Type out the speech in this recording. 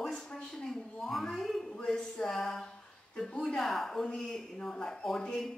Always questioning why was the Buddha only, like ordained.